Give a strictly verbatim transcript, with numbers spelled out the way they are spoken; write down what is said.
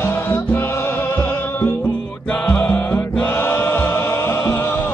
Oh, Tata.